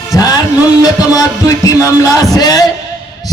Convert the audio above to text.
যার ন্যূনতম দুইটি মামলা আছে।